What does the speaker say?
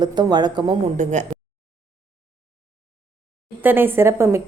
செலுத்தும் வழக்கமும் உண்டுங்க. இத்தனை சிறப்பு மிக்க.